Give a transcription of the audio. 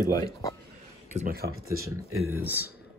Light, because my competition is